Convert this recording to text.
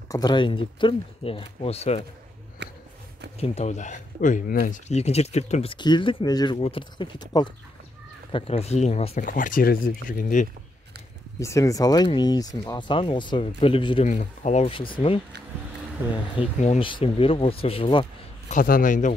Қыдырайын деп тұрмын, иә, осы Кентауда. Ой, мына жер екінші рет келіп тұрмын. Біз келдік, мына жерге отырдық та кетіп қалдық. Как раз ең басында квартира іздеп жүргенде. Естеріңізге салайын, менің есімім Асан, осы «Біліп жүремін» қалаушысымын. Иә, 2013-тен бері осы жылы қазан айында.